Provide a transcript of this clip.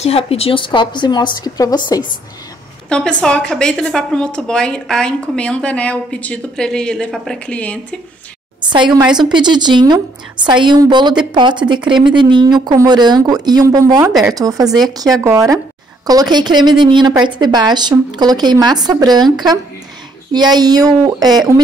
Aqui rapidinho os copos e mostro aqui pra vocês. Então, pessoal, acabei de levar pro motoboy a encomenda, né, o pedido pra ele levar pra cliente. Saiu mais um pedidinho, saiu um bolo de pote de creme de ninho com morango e um bombom aberto. Vou fazer aqui agora. Coloquei creme de ninho na parte de baixo, coloquei massa branca e aí o